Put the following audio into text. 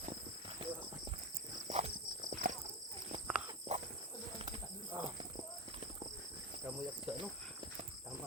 Kamuyak sa ano? Tama.